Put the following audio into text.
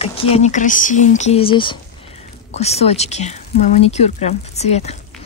Какие они красивенькие здесь кусочки. Мой маникюр прям в цвет.